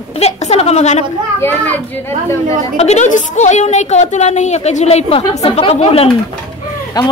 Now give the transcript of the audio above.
Be, asa na ka mag-anak? Yana, June, adlaw na. Agi daw, Diyos ko, ayaw na ikaw, ato la na hiya, kay July pa, usa pa ka bulan. Kamo.